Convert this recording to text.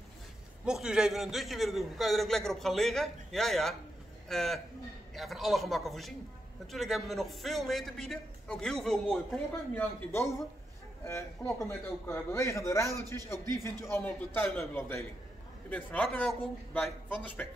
Mocht u eens even een dutje willen doen, kan je er ook lekker op gaan liggen. Ja, ja. Ja, van alle gemakken voorzien. Natuurlijk hebben we nog veel meer te bieden. Ook heel veel mooie klokken, die hangt hierboven. Klokken met ook bewegende radertjes. Ook die vindt u allemaal op de tuinmeubelafdeling. U bent van harte welkom bij Van der Spek.